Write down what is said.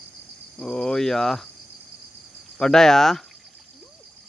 Oh ya. Pandai ya.